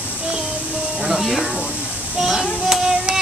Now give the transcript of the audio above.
Beautiful.